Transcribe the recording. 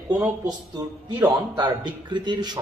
কোন বস্তুর পীড়ন তার বিকৃতির।